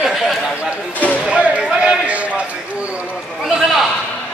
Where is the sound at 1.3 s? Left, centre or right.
Right.